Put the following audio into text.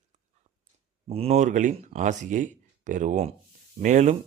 முன்னோர்களின் ஆசியை பெறுவோம். மேலும்.